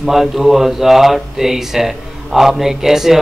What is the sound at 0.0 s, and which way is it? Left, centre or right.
Speech, centre.